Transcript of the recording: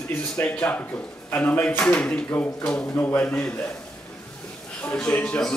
Is a state capital, and I made sure he didn't go nowhere near there.